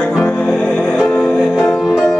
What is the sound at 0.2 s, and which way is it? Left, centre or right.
Music, centre.